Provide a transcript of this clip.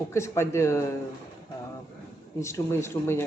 Fokus kepada instrumen-instrumen yang